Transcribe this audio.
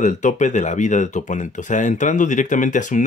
Del tope de la vida de tu oponente. O sea, entrando directamente a su